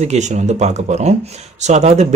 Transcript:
வந்து பார்க்க போகிறோம். ஸோ அதாவது